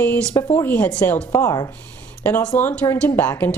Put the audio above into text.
Before he had sailed far, and Aslan turned him back and